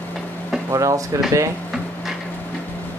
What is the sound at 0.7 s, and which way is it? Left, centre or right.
Speech, right.